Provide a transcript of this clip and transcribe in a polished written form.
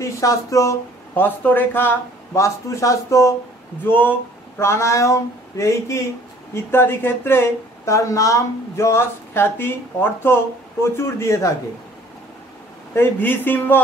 শাস্ত্র, হস্তরেখা, বাস্তুশাস্ত্র, যোগ, প্রাণায়াম, রেইকি ইত্যাদি ক্ষেত্রে তার নাম, যশ, খ্যাতি, অর্থ প্রচুর দিয়ে থাকে। এই ভি সিম্বল।